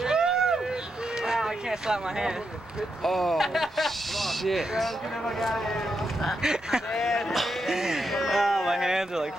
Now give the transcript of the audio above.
I can't slap my hand. Oh, shit. Oh, my hands are like.